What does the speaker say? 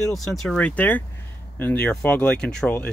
Little sensor right there, and your fog light control is.